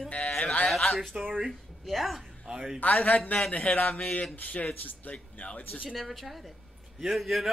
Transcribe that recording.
And So that's your story? Yeah. I've had men hit on me and shit. It's just like, no, it's just But you never tried it. You know.